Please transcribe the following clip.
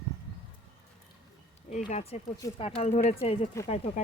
এই গাছে প্রচুর কাঁঠাল ধরেছে, এই যে থোকায় থোকায়।